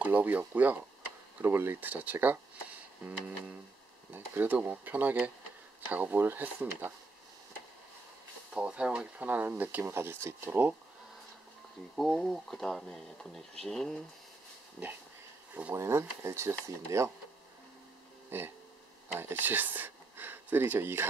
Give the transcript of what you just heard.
글러브였고요. 글러브 엘리트 자체가 네, 그래도 뭐 편하게 작업을 했습니다. 더 사용하기 편한 느낌을 가질 수 있도록. 그리고 그 다음에 보내주신, 네, 이번에는 L7S인데요. 네, 아, L7S 3죠. 2가.